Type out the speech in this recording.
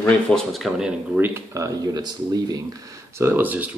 Reinforcements coming in and Greek units leaving. So that was just